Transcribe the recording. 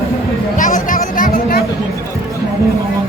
ডাকো ডাকো ডাকো।